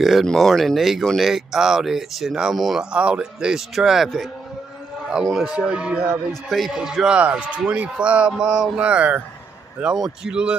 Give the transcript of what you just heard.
Good morning, Eaglenick Audits, and I'm going to audit this traffic. I want to show you how these people drive 25 mile an hour, but I want you to look.